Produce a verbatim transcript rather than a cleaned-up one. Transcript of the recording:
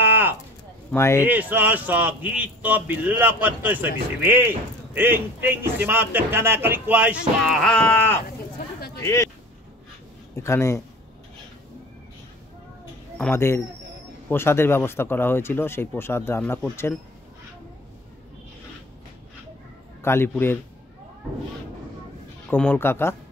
মায়ের এখানে আমাদের প্রসাদের ব্যবস্থা করা হয়েছিল, সেই প্রসাদ রান্না করছেন কালীপুরের কোমল কাকা।